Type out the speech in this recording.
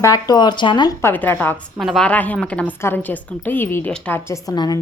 Back to our channel Pavitra Talks. మన వారాహి అమ్మకి నమస్కారం చేసుకుంటూ ఈ వీడియో స్టార్ట్ చేస్తున్నానండి.